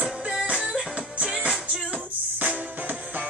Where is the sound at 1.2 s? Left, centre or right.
Right.